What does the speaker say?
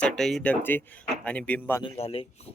चटई डगची आणि बीम बांधून झाले.